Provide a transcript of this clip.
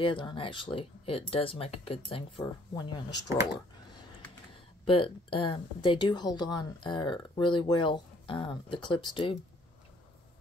And actually it does make a good thing for when you're in a stroller. But they do hold on really well, the clips do.